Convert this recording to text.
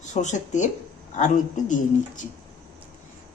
সর্ষের তেল আরও একটু দিয়ে নিচ্ছি।